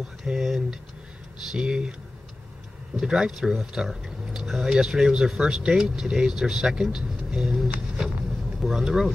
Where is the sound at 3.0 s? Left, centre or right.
Centre.